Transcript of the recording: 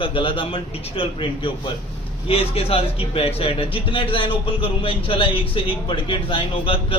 गला दामन digital print के ऊपर। ये इसके साथ इसकी बैक साइड है। जितने डिजाइन ओपन करूंगा इंशाल्लाह एक से एक बढ़ के डिजाइन होगा।